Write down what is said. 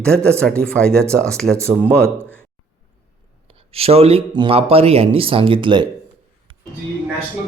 विद्यार्थ्यासाठी फायद्याचं असल्याचं मत शौलिक मापारी यांनी सांगितलंय. जी नॅशनल.